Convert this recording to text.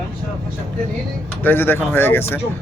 তো এই যে দেখুন হয়ে গেছে।